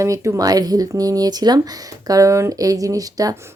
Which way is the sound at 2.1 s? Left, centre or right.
Right.